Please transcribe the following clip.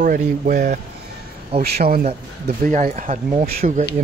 Already where I was showing that the V8 had more sugar in.